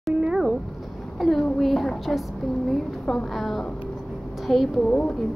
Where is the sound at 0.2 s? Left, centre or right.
Centre.